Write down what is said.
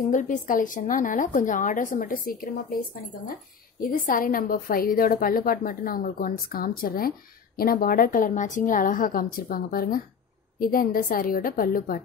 Single piece collection தான். அதனால் கொஞ்சம் ஆர்டர்ஸை மட்டும் சீக்கிரமாக ப்ளேஸ் பண்ணிக்கோங்க. இது சாரி நம்பர் 5. இதோட பல்லு பாட் மட்டும் நான் உங்களுக்கு ஒன்ஸ் காமிச்சிடுறேன். ஏன்னா பார்டர் கலர் மேட்சிங்கில் அழகாக காமிச்சிருப்பாங்க பாருங்கள். இதுதான் இந்த சாரியோட பல்லு பாட்.